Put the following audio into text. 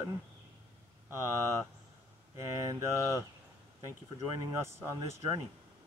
Button. And thank you for joining us on this journey.